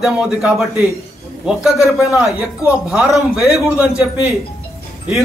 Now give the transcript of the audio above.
సాధ్యమవుతుంది. కాబట్టి ఒక్కొక్కరిపైన ఎక్కువ భారం వేయకూడదు అని చెప్పి ఈ.